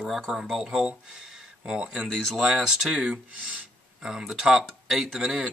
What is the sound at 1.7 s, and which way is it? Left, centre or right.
Speech, right.